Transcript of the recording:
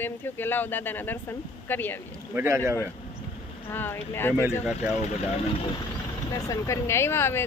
એમ થયું કે લાવો દાદાના દર્શન કરી આવીએ. મજા જ આવે. હા, એટલે આજે ફેમિલી સાથે આવો બધા આનંદ કરો. દર્શન કરીને આવ્યા. હવે.